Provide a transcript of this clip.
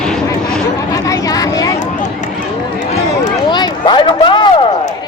ไปลูกไป